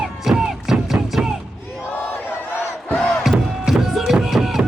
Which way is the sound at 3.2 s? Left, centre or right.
Centre.